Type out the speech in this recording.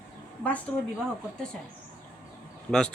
বাস্তবে বিবাহ করতে চায়। বাস্তব।